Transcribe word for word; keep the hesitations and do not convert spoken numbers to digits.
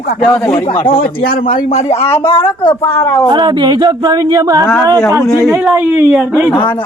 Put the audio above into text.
બેહો તમે. તો ચાર મારી મારી આ મારો કે પાર આવો. અરે બેહી જો પ્રવીણજી, અમે આ ના, બેહવું નહીં. કાલથી નહીં લાવીએ યાર, બેહી જો. ના, ના.